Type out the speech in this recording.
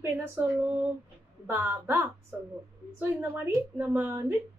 இப்போ என்ன சொல்லுவோம்? பாபா சொல்லுவோம். ஸோ இந்த மாதிரி நம்ம வந்து.